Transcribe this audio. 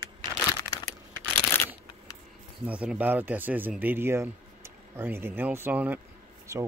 Nothing about it that says Invidia or anything else on it. So